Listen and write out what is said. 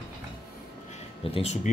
Já tem que subir.